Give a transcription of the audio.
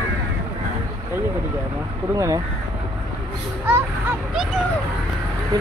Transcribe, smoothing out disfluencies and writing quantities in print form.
கையை கடிக்காம கொடுங்கண்ணே.